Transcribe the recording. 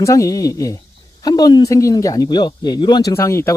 증상이 한 번 생기는 게 아니고요. 이러한 증상이 있다고.